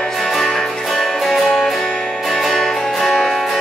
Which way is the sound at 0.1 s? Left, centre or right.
Centre.